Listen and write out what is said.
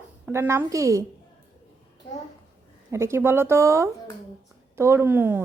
ওটার নাম কি? এটা কি বলো তো? তরমুজ।